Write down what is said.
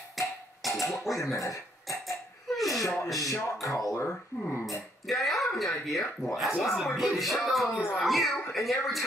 Wait a minute. Shock collar? Hmm. Daddy, I have an idea. What? Why don't we put the shock collar on you, and every time